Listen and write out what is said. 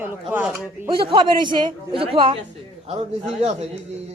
ওই যে খোয়া বেরোইছে, ওই যে খোয়া। আরো নিচে আছে, নিচে।